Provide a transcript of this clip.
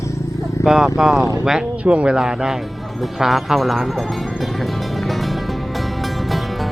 ก็แวะช่วงเวลาได้ลูกค้าเข้าร้านกัน